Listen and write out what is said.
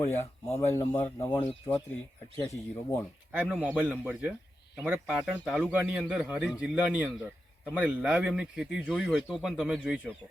Mobile number 99134 88092. આ એમનો mobile number છે. તમારે પાટણ તાલુકાની અંદર, હારીજ જિલ્લાની અંદર તમારે લાઈવ એમની ખેતી જોવી હોય તો પણ તમે જોઈ શકો.